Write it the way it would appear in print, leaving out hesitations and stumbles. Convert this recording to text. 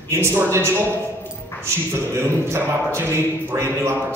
In-store digital, shoot for the moon kind of opportunity, brand new opportunity.